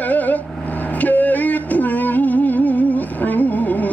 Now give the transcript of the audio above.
Gave proof through.